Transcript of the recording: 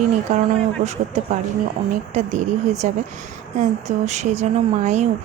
কারণ আমি উপোস করতে পারিনি, অনেকটা দেরি হয়ে যাবে, তো সেই জন্য মাই।